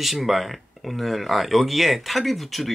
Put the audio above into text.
이 신발 오늘 여기에 타비 부츠도.